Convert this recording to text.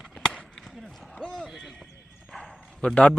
ஒரு டாட்.